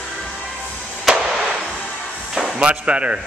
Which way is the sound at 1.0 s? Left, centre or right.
Centre.